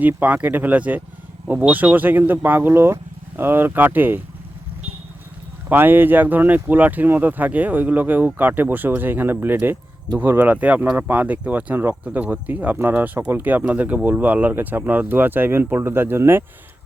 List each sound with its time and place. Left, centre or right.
0.2 s speech: right
5.6 s speech: right